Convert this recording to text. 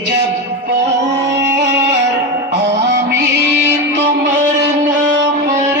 জব্বার, আমি তোমার।